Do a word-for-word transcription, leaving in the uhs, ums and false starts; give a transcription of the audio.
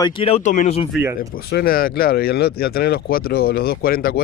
Cualquier auto menos un Fiat. Eh, pues suena, claro, y al, no- y al tener los cuatro, los dos cuarenta.